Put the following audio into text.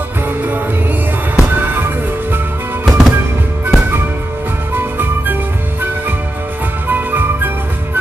こにある。